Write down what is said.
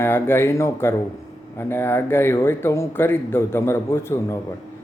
આગાહી ન કરું, અને આગાહી હોય તો હું કરી જ દઉં, તમારે પૂછવું ન પડે.